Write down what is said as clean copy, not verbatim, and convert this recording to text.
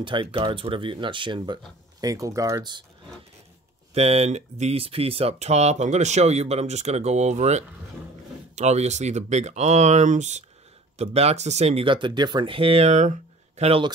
Type guards, whatever you, not shin, but ankle guards. Then these piece up top, I'm going to show you, but I'm just going to go over it. Obviously, the big arms, the back's the same. You got the different hair. Kind of looks